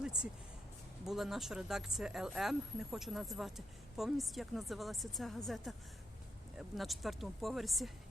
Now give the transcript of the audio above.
Вулиці була наша редакція ЛМ, не хочу назвати повністю, як називалася ця газета, на четвертому поверсі.